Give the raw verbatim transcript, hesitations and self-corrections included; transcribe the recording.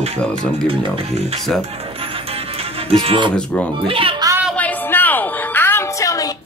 Fellas, I'm giving y'all a heads up. This world has grown wicked. We have always known. I'm telling you.